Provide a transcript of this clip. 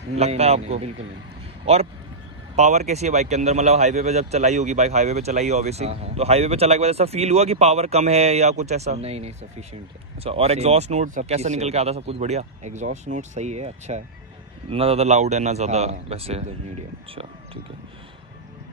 लगता है आपको? बिल्कुल नहीं। और पावर कैसी है बाइक के अंदर? मतलब हाईवे पे जब चलाई होगी बाइक, हाईवे पे चलाई है ऑब्वियसली, तो हाईवे पे चला के बाद ऐसा फील हुआ कि पावर कम है या कुछ ऐसा? नहीं, सफिशिएंट है। अच्छा, और एग्जॉस्ट नोट कैसा निकल के आता, सब कुछ बढ़िया? एग्जॉस्ट नोट सही है, अच्छा है, ना ज़्यादा लाउड है ना ज़्यादा वैसे। अच्छा ठीक है।